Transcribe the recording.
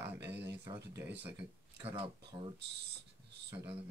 I'm editing throughout the day so I could cut out parts so it doesn't.